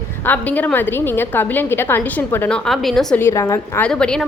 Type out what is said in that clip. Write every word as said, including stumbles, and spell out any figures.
அப்படிங்கிற மாதிரி நீங்கள் கபிலன் கிட்ட கண்டிஷன் போடணும் அப்படின்னு சொல்லிடுறாங்க. அதுபடியே நம்ம.